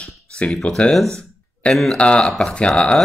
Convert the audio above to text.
C'est l'hypothèse. NA appartient à